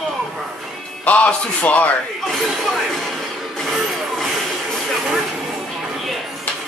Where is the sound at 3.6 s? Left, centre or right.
Centre.